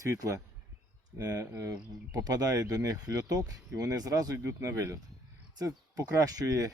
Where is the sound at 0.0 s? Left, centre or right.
Right.